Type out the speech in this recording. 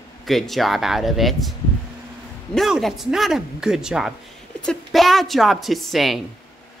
Good job out of it. No, that's not a good job. It's a bad job to sing.